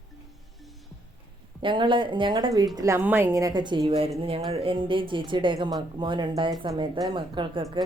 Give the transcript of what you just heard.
ഞങ്ങളുടെ വീട്ടിൽ അമ്മ ഇങ്ങനെയൊക്കെ ചെയ്യുമായിരുന്നു. ഞങ്ങൾ എന്റെ ചേച്ചിയുടെയൊക്കെ മോനുണ്ടായ സമയത്ത് മക്കൾക്കൊക്കെ.